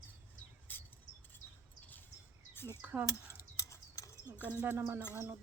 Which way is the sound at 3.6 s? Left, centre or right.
Left.